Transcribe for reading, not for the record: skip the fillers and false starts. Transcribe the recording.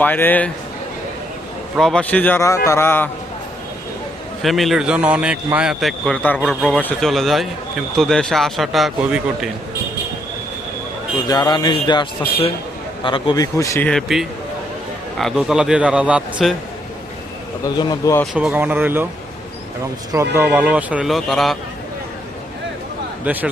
বাইরে প্রবাসী যারা, তারা ফ্যামিলির জন্য অনেক মায়া ত্যাগ করে তারপরে প্রবাসে চলে যায়, কিন্তু দেশে আসাটা খুবই কঠিন। তো যারা নিচ দিয়ে আসতেছে তারা খুবই খুশি, হ্যাপি। আর দোতলা দিয়ে যারা যাচ্ছে তাদের জন্য দোয়া শুভকামনা রইল এবং শ্রদ্ধা ও ভালোবাসা রইল। তারা দেশের।